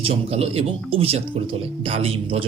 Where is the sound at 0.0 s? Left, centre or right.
Right.